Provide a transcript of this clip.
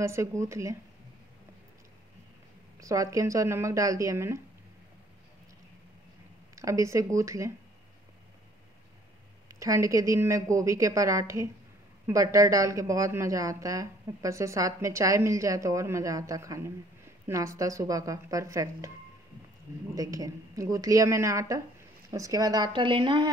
ऐसे गूँथ लें। स्वाद के अनुसार नमक डाल दिया मैंने। अब इसे गूँथ लें। ठंड के दिन में गोभी के पराठे बटर डाल के बहुत मज़ा आता है। ऊपर से साथ में चाय मिल जाए तो और मज़ा आता है खाने में। नाश्ता सुबह का परफेक्ट। देखिए गूँथ लिया मैंने आटा। उसके बाद आटा लेना है।